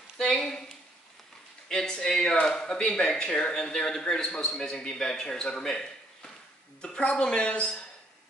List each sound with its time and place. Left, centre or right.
0.2 s speech: left
1.7 s a man's voice: centre
6.8 s a woman's voice: left